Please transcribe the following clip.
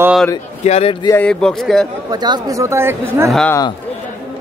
और क्या रेट दिया एक बॉक्स का? 50 पीस होता है एक पीस में। हाँ।